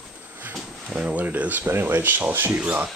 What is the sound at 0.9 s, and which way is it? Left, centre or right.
Speech, right.